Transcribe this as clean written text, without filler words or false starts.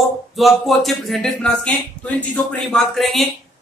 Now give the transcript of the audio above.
जो आपको अच्छे परसेंटेज बना सकें। तो इन चीजों पर ही बात करेंगे।